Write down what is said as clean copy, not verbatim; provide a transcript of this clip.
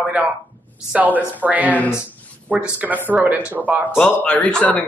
We don't sell this brand. We're just going to throw it into a box. Well, I reached out and